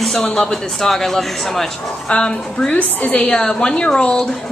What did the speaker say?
So in love with this dog. I love him so much. Bruce is a 1-year-old.